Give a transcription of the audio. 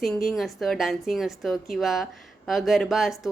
Singing असतं, dancing असतं किंवा गरबा असतो.